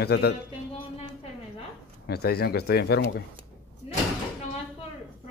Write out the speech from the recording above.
Yo tengo una enfermedad. ¿Me está diciendo que estoy enfermo o qué? No, nomás por.